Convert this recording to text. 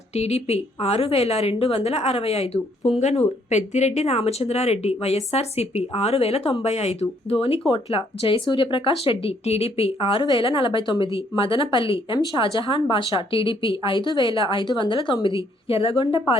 TDP 6,265. Punganur Peddireddy Ramachandra Reddy YSRCP 6,095. Donikotla Jayasuryaprakash Reddy TDP 6,049. Madanapalle M Shahjahan Basha TDP 5,509. Yerragondapalem.